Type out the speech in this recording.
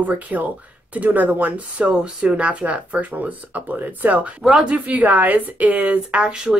Overkill to do another one so soon after that first one was uploaded. So what I'll do for you guys is actually